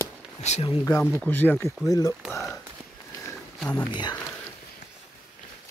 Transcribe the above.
E se ha un gambo così anche quello, mamma mia.